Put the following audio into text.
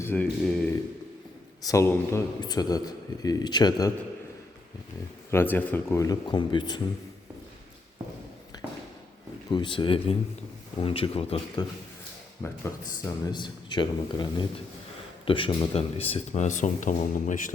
Salonda 3 ədəd, 2 ədəd radiator qoyulub kombi üçün. Bu isə evin 12 kvadratlıq mətbəx hissəmiz, keramaqranit, döşəmədən isitmə, son tamamlama işləri.